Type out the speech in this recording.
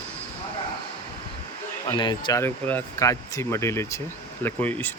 અને ચારે ઉપર આ કાચથી મઢેલી છે, એટલે કોઈ.